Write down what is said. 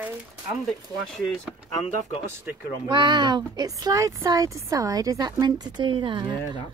And it flashes, and I've got a sticker on my window. Wow, it slides side to side. Is that meant to do that? Yeah, that's